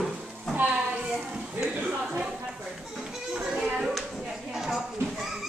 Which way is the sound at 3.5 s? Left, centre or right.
Centre.